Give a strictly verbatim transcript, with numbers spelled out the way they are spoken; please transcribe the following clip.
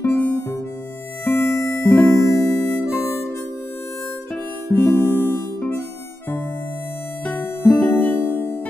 (no speech)